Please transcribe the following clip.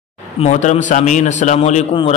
मोहतरम सामीन, अस्सलामु अलैकुम।